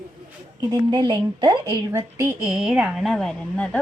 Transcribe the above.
ഇതിന്റെ ലെങ്ത്ത് 77 ആണ് വരുന്നത്.